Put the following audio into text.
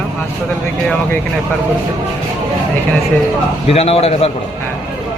হাসপাতাল থেকে আমাকে এখানে রেফার করেছে, এখানে সে বিধাননগরে রেফার করে। হ্যাঁ।